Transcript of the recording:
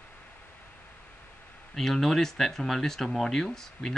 And you'll notice that from our list of modules, we